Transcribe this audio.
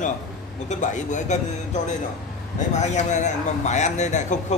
Rồi, 1,7 cân vừa cân cho lên rồi. Đấy mà anh em mà mải ăn đây này không.